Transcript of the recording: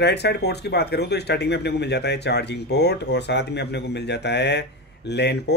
Right side ports की बात करूं तो स्टार्टिंग में अपने को मिल जाता है चार्जिंग पोर्ट और साथ में अपने को मिल जाता है लैन पोर्ट।